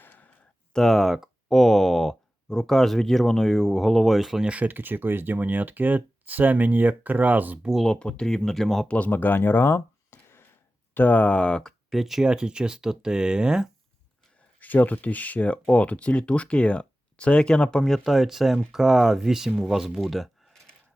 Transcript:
Так, о, рука з відірваною головою слоняшитки чи якоїсь демонетки. Це мені якраз було потрібно для мого плазмаганера. Так, печаті чистоти. Що тут іще? О, тут цілі тушки є. Це, як я напам'ятаю, це МК-8 у вас буде.